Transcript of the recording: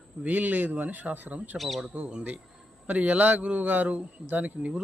వీల్లేదు అని శాస్త్రం చెప్పబడుతూ ఉంది. మరి ఎలా గురువుగారు దానికి నివృత్తి?